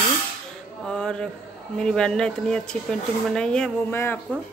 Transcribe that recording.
हूँ। और मेरी बहन ने इतनी अच्छी पेंटिंग बनाई है, वो मैं आपको।